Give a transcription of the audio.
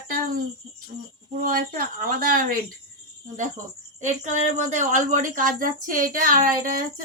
একটা পুরো একটা আলাদা রেড। দেখো, রেড কালারের মধ্যে অল বডি কাজ যাচ্ছে এটা। আর এটা যাচ্ছে।